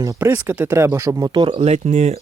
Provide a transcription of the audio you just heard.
Прискати треба, щоб мотор ледь не.